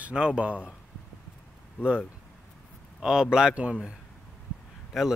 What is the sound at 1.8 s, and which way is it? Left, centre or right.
Speech, left.